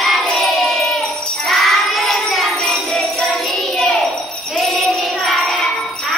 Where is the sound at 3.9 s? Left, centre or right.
Centre.